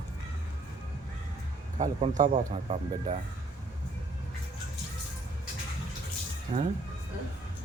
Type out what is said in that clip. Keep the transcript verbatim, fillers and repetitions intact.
కాలు కొంత పోతున్నది పాపం బిడ్డ. ఆ?